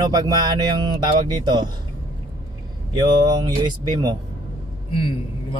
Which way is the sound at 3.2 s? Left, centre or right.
Centre.